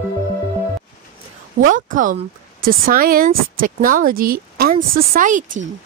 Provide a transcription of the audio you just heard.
Welcome to Science, Technology, and Society.